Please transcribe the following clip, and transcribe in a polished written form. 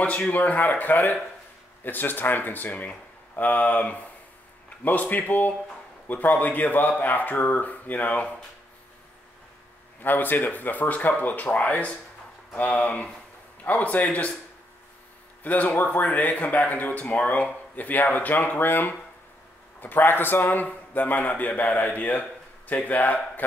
Once you learn how to cut it, it's just time consuming. Most people would probably give up after, you know, I would say the first couple of tries. I would say just, if it doesn't work for you today, come back and do it tomorrow. If you have a junk rim to practice on, that might not be a bad idea. Take that, cut